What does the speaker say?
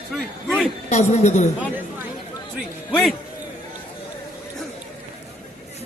আসবেন ভেতরে।